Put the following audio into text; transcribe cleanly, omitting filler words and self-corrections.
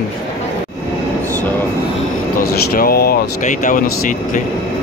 So, das ist da, es geht auch noch ein Zeitchen.